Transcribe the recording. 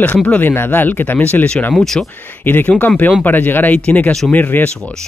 El ejemplo de Nadal, que también se lesiona mucho, y de que un campeón para llegar ahí tiene que asumir riesgos.